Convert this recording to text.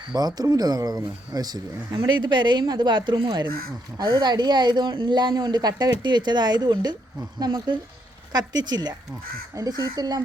ബാത്റൂമിലാണ് കിടക്കുന്നത്. അത് ശരി. നമ്മുടെ ഇത് പെരയും അത് ബാത്റൂമും ആയിരുന്നു. അത് തടിയായതുകൊണ്ടില്ലാഞ്ഞുകൊണ്ട് കട്ട കെട്ടി വെച്ചതായതുകൊണ്ട് നമുക്ക് കത്തിച്ചില്ല. അതിന്റെ ഷീറ്റെല്ലാം.